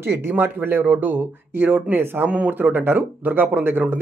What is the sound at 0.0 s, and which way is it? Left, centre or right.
Speech, right.